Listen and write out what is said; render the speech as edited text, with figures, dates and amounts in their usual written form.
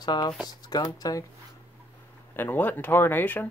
Skuntank. And what in tarnation?